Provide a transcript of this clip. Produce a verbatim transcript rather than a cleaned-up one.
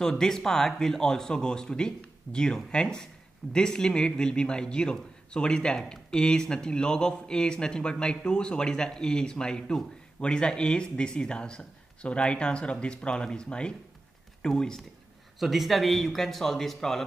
So this part will also goes to the zero. Hence this limit will be my zero. So what is that? A is nothing, log of a is nothing but my two. So what is the a is my two. What is the a is? This is the answer. So right answer of this problem is my two is there. So this is the way you can solve this problem.